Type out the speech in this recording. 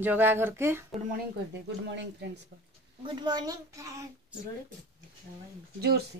ଜଗା ଘରକେ। Good morning କରିଦେ, good morning friends. Good morning friends. ଜୋର ସେ।